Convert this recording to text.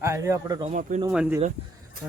આ રહ્યું આપણે રોમાપીરનું મંદિર.